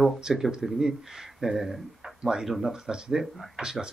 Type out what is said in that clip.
を積極的に、いろんな形でお知らせ。